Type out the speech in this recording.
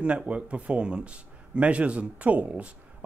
Network performance measures and tools.